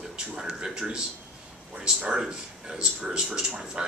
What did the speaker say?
Get 200 victories. When he started his career, his first 25